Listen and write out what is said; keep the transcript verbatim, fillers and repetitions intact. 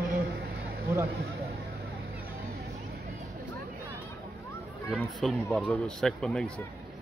Burak Kutlu. Bunun film var, böyle sekme neyse.